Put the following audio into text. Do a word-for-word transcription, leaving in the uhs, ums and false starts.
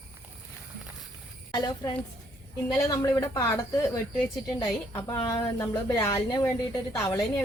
Hello friends, ഇന്നലെ നമ്മളിവിടെ പാടത്ത് വെട്ടി വെച്ചിട്ടുണ്ടായി. അപ്പൊ നമ്മൾ ബ്രാലിനെ വേണ്ടിയിട്ട് ഒരു തവളേനെ.